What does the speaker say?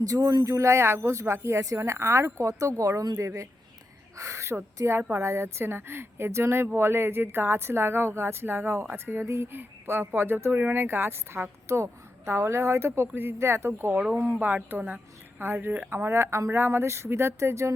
June, July, August বাকি আছে, মানে আর কত গরম দেবে, সত্যি আর পারা যাচ্ছে না। এর জন্যই বলে যে গাছ লাগাও, গাছ লাগাও। আজকে যদি পর্যাপ্ত পরিমাণে গাছ থাকতো তাহলে হয়তো প্রকৃতিতে এত গরম বাড়তো না। আর আমরা আমাদের সুবিধার্থের জন্য।